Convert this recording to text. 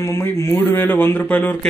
3100 రూపాయల వరకు.